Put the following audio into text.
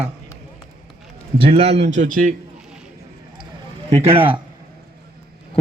జిల్లాల నుంచి వచ్చి ఇక్కడ.